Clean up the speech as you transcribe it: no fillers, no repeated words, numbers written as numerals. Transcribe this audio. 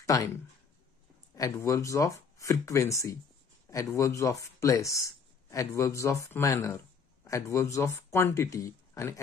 Time, adverbs of frequency, adverbs of place, adverbs of manner, adverbs of quantity आणि.